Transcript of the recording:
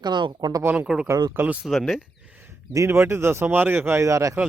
పక్కన కొండ పొలం కూడా కలుస్తుందండి. దీన్ని బట్టి సుమారుగా ఒక 5-6 ఎకరాలు.